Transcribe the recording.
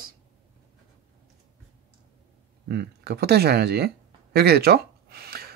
그 potential 에너지 이렇게 됐죠?